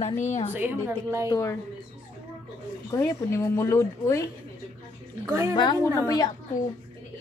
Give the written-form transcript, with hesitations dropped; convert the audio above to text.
Na niya. So, iya man Detector. Gaya po ni mo mulod, uy. Gaya Bangon na baya ko.